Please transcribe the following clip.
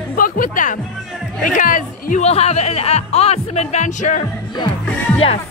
Book with them because you will have an awesome adventure. Yes.